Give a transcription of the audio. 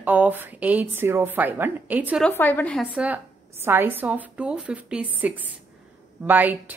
Of 8051. 8051 has a size of 256 byte.